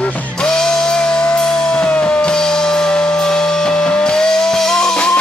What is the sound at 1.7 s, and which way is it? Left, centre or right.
Music, left.